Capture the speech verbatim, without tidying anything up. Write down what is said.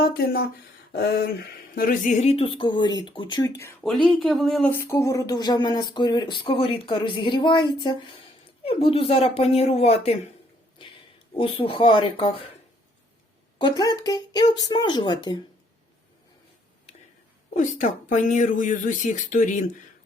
На е, розігріту сковорідку. Чуть олійки влила в сковороду, вже в мене сковорідка розігрівається. І буду зараз панірувати у сухариках котлетки і обсмажувати. Ось так панірую з усіх сторін.